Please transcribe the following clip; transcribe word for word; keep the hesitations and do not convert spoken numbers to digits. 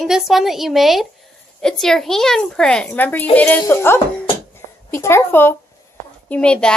This one that you made, it's your handprint. Remember you made it? Oh, be careful. You made that.